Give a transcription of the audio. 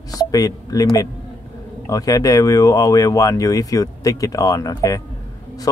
Speed limit. Okay, they will always warn you if you tick it on. Okay.